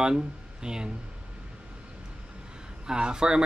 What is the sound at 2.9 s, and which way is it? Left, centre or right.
Speech, centre.